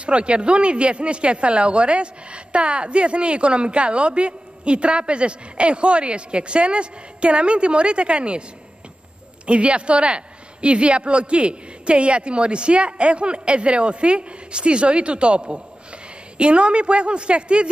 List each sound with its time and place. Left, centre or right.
0.0 s speech: right
9.5 s speech: right